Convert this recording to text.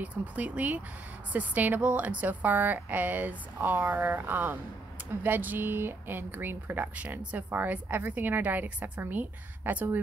Completely sustainable, and so far as our veggie and green production, so far as everything in our diet except for meat, that's what we